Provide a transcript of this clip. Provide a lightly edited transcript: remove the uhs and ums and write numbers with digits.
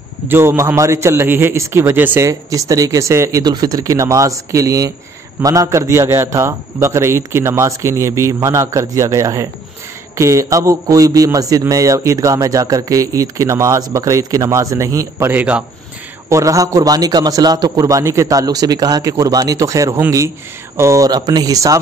जो महामारी चल रही है इसकी वजह से जिस तरीके से ईद उल फित्र की नमाज़ के लिए मना कर दिया गया था, बकरीद की नमाज़ के लिए भी मना कर दिया गया है कि अब कोई भी मस्जिद में या ईदगाह में जाकर के ईद की नमाज़, बकरीद की नमाज़ नहीं पढ़ेगा। और रहा कुर्बानी का मसला, तो कुर्बानी के ताल्लुक से भी कहा कि कुर्बानी तो खैर होंगी और अपने हिसाब।